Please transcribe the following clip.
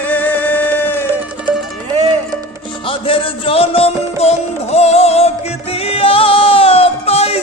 সাধের জনম বন্ধক দিয়া।